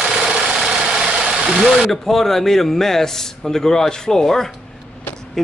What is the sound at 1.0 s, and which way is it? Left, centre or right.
Vehicle, right.